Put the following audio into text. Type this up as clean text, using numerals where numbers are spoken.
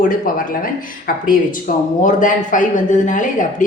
Power 11 அப்படியே வச்சுக்கோங்க. மோர் தேன் 5 வந்ததுனால இது அப்படியே.